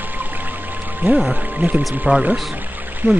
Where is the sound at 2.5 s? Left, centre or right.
Right.